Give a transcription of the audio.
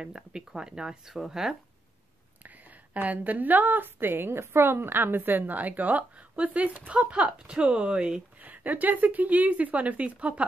That would be quite nice for her. And the last thing from Amazon that I got was this pop-up toy. Now Jessica uses one of these pop-up